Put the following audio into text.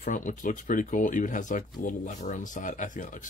Front, which looks pretty cool. Even has like the little lever on the side. I think that looks